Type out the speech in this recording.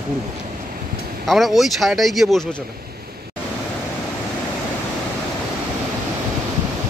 ঘুরবো আমরা, ওই ছায়াটাই গিয়ে বসবো, চলো।